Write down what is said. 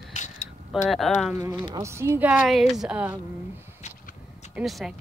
But I'll see you guys in a sec.